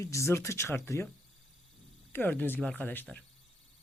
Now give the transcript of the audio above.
Zırtı çıkarttırıyor. Gördüğünüz gibi arkadaşlar.